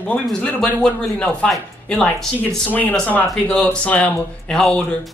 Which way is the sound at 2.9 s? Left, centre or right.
Centre.